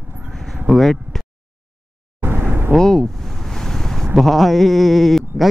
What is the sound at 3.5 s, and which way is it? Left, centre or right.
Vehicle, centre.